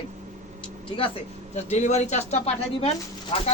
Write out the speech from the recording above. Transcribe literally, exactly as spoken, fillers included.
ঠিক আছে? Just delivery চার্জটা পাঠিয়ে দিবেন ঢাকা।